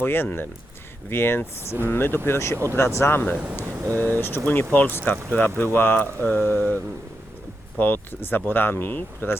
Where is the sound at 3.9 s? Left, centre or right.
Left.